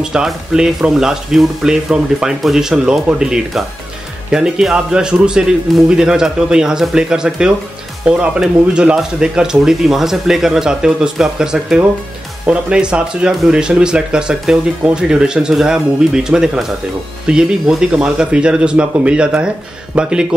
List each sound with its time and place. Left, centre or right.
0.0 s speech: centre